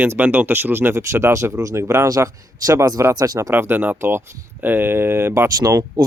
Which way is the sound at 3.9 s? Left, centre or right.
Right.